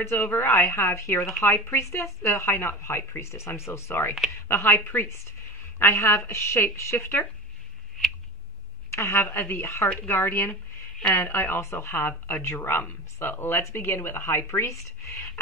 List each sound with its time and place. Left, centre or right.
0.0 s speech: left
8.9 s speech: left